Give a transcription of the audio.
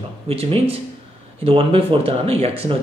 Which means இந்த 1/4 நான் எக்ஸ்னு.